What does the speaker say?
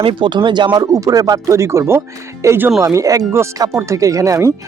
আমি প্রথমে জামার উপরের পাট তৈরি করব, এই জন্য আমি এক গজ কাপড় থেকে এখানে আমি